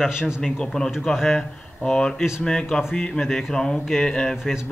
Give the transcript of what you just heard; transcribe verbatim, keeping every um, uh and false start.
Collections link open हो चुका है और इसमें काफ़ी मैं देख रहा हूँ कि फेसबुक।